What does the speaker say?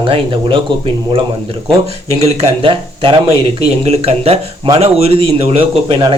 இந்த உலகக்கோப்பையின் மூலம் வந்திருக்கோம். எங்களுக்கு அந்த திறமை இருக்குது, எங்களுக்கு அந்த மன உறுதி இந்த உலகக்கோப்பையினால்.